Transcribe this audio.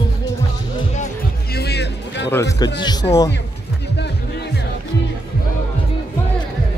Уральская дичь снова.